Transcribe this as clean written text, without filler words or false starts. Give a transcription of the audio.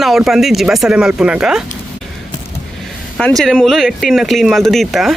ಅವ್ರು ಪಂದಿಜ್ಜಿ ಬಸಳೆ ಮಲ್ಪುನಾಗ. ಅಂಚನೆ ಮೂಲು ಎಟ್ಟಿನ ಕ್ಲೀನ್ ಮಲ್ತು ದೀತ.